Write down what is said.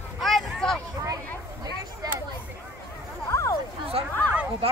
All right, let's go. Bigger step. Oh. Go back.